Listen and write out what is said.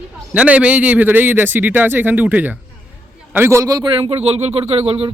না না, এই যে ভেতরে এই সিঁড়িটা আছে, এখান দিয়ে উঠে যা। আমি গোল গোল করে এরকম করে গোল গোল করে করে গোল গোল।